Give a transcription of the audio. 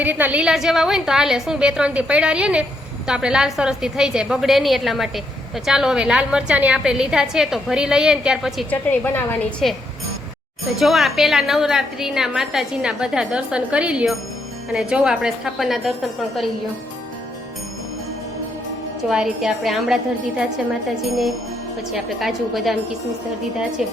રીતના લીલા જેવા હોય ને તો હાલે. શું 2-3 દી પડ્યા રહીએ ને તો આપણે લાલ સરસથી થઈ જાય, બગડે નહીં એટલા માટે. તો ચાલો હવે લાલ મરચાંની આપણે લીધા છે તો ભરી લઈએ ને ત્યાર પછી ચટણી બનાવવાની છે. તો જો આ પેલા નવરાત્રિના માતાજીના બધા દર્શન કરી લ્યો અને જો આપણે સ્થાપનના દર્શન પણ કરી લ્યો. જો આ રીતે આપણે આમળા ધરી દીધા છે માતાજીને, પછી આપણે કાજુ, બદામ, કિસમિસ ધરી દીધા છે.